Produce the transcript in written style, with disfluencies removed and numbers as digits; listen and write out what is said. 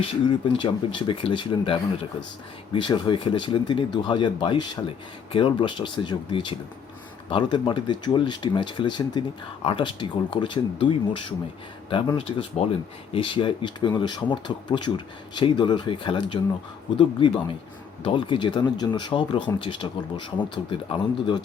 European চ্যাম্পিয়নশিপে খেলেছিলেন diamond. গ্রিসের হয়ে খেলেছিলেন তিনি। 2022 সালে কেরল ব্লাস্টার্সে যোগ দিয়েছিলেন। ভারতের মাটিতে 44টি ম্যাচ খেলেছেন তিনি, 28টি গোল করেছেন দুই মরশুমে। ডায়মন্ড বলেন, এশিয়ায় ইস্টবেঙ্গলের সমর্থক প্রচুর, সেই দলের হয়ে খেলার জন্য উদগ্রীব আমি। দলকে জেতানোর জন্য সব রকম চেষ্টা করব, সমর্থকদের আনন্দ দেওয়ার।